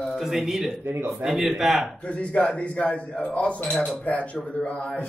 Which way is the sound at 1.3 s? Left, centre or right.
Centre.